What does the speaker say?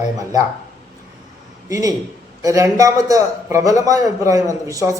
അഭിപ്രായമല്ല. ഇനി രണ്ടാമത്തെ പ്രബലമായ അഭിപ്രായം വിശ്വാസ.